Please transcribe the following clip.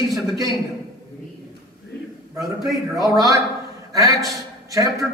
Of the kingdom? Brother Peter. All right. Acts chapter